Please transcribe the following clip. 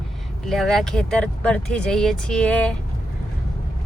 એટલે હવે આ ખેતર પરથી જઈએ છીએ.